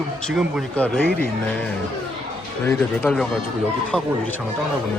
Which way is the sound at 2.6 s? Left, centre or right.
Centre.